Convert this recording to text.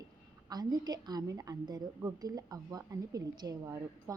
అందుకే ఆమెను అందరూ గుగ్గిళ్ళ అవ్వ అని పిలిచేవారు.